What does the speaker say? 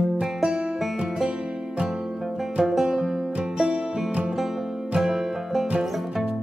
(no speech)